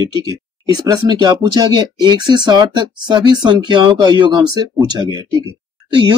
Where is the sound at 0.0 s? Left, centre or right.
Centre.